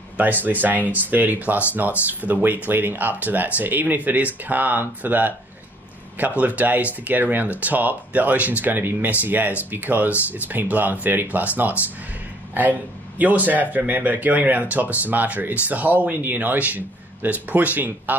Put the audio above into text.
Basically saying it's 30 plus knots for the week leading up to that. So even if it is calm for that couple of days to get around the top, the ocean's going to be messy as because it's been blowing 30 plus knots. And you also have to remember, going around the top of Sumatra, it's the whole Indian Ocean that's pushing up.